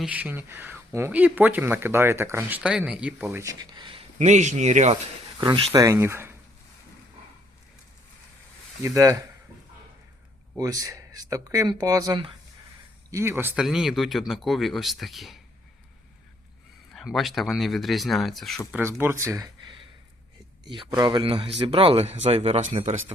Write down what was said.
Приміщенні. О, і потім накидаєте кронштейни і полички. Нижній ряд кронштейнів іде ось з таким пазом. І остальні йдуть однакові ось такі. Бачите, вони відрізняються, щоб при зборці їх правильно зібрали, зайвий раз не переставляли.